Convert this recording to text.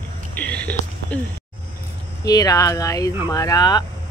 ये रहा गाइस हमारा।